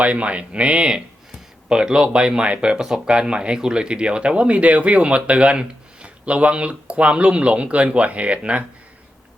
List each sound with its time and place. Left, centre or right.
0.0 s speech: right